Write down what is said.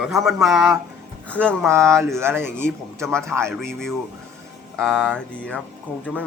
ถ้ามันมาเครื่องมาหรืออะไรอย่างนี้ผมจะมาถ่ายรีวิว ดีนะครับ คงจะไม่